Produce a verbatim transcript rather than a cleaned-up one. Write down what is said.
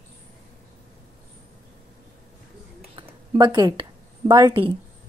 Bucket, बाल्टी।